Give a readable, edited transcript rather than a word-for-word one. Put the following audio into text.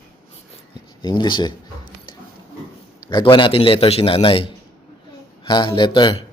English eh. Gagawa natin letter si nanay. Ha? Letter.